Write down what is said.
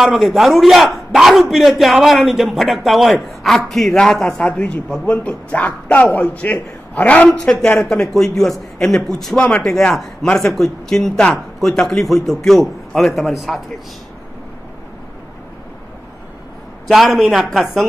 વાગે દારૂડિયા દારૂ પીને ત્યાં આવારાની જેમ ભટકતા હોય. આખી રાત આ સાધ્વીજી ભગવંતો જાગતા હોય છે. હરામ છે. ત્યારે તમે કોઈ દિવસ એમને પૂછવા માટે ગયા, મારા સાહેબ કોઈ ચિંતા કોઈ તકલીફ હોય તો કયો, હવે તમારી સાથે જ. 4 મહિના આખા સંઘ.